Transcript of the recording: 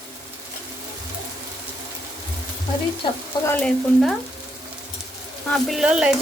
మరి చప్పగా లేకుండా మా పిల్లలు అయితే.